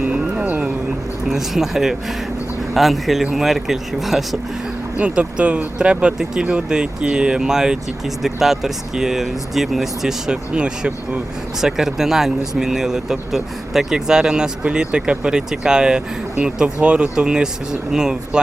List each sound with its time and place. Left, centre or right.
0.1 s music: centre
1.3 s speech: centre
4.9 s speech: centre